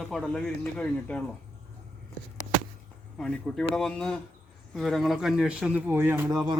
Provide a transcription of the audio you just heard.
പടല വിരിഞ്ഞ് കഴിഞ്ഞിട്ടേ ഉള്ളൂ. മണിക്കുട്ടി ഇവിടെ വന്ന് വിവരങ്ങളൊക്കെ അന്വേഷിച്ചൊന്ന് പോയി. അങ്ങോട്ട്.